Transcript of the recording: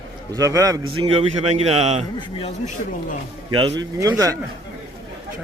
Muzaffer abi kızın görmüş hemen yine ha. Görmüş mü yazmıştır vallahi. Yazmış bilmiyorum da.